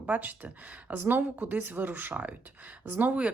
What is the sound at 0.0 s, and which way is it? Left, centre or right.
A woman's voice, right.